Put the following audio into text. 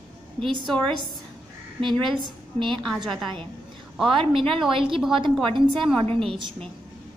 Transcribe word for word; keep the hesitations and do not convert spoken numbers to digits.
Resource minerals में आ जाता है और मिनरल ऑयल की बहुत इंपॉर्टेंस है मॉडर्न एज में।